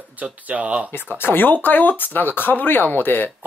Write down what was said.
ちょっとじゃあ。いいっすか？しかも妖怪ウォッチとなんか被るやん思うて。